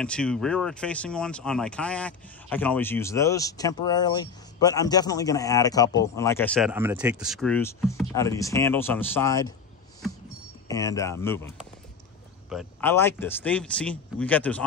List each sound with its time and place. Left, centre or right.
0.0 s speech: centre
10.7 s speech: centre